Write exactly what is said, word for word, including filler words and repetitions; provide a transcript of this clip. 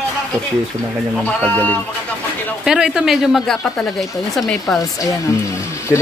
Proseso ng kanyang paggaling. Pero ito medyo maga pa talaga ito. Yung sa may pulse. Ayan oh. Hmm.